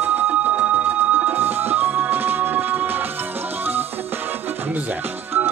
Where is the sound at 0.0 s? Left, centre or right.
Right.